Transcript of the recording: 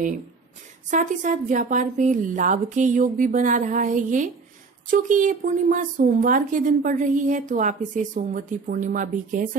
साथ ही साथ व्यापार में लाभ के योग भी बना रहा है ये। चूंकि ये पूर्णिमा सोमवार के दिन पड़ रही है तो आप इसे सोमवती पूर्णिमा भी कह सकते।